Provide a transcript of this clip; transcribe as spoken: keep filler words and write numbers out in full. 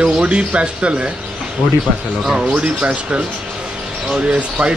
OD pastel है। OD pastel. हाँ, OD pastel. और ये स्पाइडर।